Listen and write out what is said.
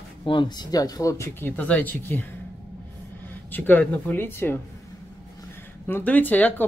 Вон, сидять хлопчики та зайчики. Чекають на поліцію. Ну, дивіться, як.